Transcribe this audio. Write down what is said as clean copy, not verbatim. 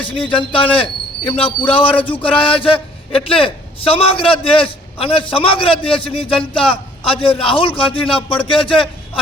દેશની જનતાને એમના પુરાવા રજૂ કરાયા છે. એટલે સમગ્ર દેશ અને સમગ્ર દેશની જનતા આજે રાહુલ ગાંધીના પડખે છે.